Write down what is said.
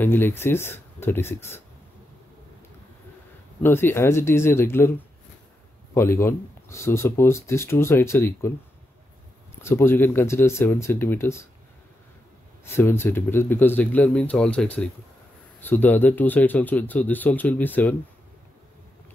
Angle X is 36. Now see, as it is a regular polygon, so suppose these two sides are equal. Suppose you can consider 7 centimeters, 7 centimeters, because regular means all sides are equal. So the other two sides also, so this also will be 7.